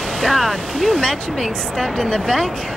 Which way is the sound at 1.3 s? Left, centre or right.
Centre.